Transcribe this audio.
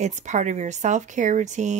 It's part of your self-care routine.